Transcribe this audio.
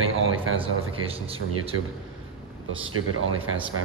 OnlyFans notifications from YouTube. Those stupid OnlyFans spam.